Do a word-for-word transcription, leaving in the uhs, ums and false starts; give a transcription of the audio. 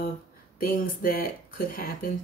things that could happen.